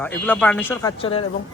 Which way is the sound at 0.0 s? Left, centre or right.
Centre.